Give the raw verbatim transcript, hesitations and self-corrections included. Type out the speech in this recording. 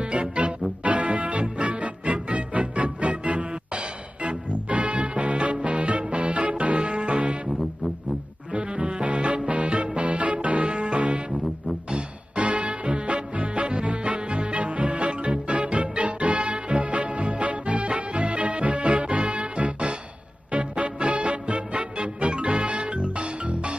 (no speech)